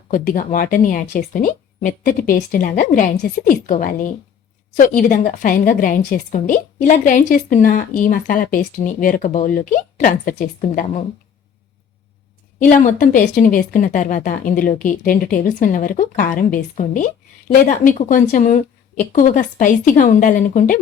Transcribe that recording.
కొద్దిగా వాటర్ని యాడ్ చేసుకుని మెత్తటి పేస్ట్ లాగా గ్రైండ్ చేసి తీసుకోవాలి. సో ఈ విధంగా ఫైన్గా గ్రైండ్ చేసుకోండి. ఇలా గ్రైండ్ చేసుకున్న ఈ మసాలా పేస్ట్ని వేరొక బౌల్లోకి ట్రాన్స్ఫర్ చేసుకుందాము. ఇలా మొత్తం పేస్ట్ని వేసుకున్న తర్వాత ఇందులోకి 2 టేబుల్ స్పూన్ల వరకు కారం వేసుకోండి. లేదా మీకు కొంచెము ఎక్కువగా స్పైసీగా ఉండాలనుకుంటే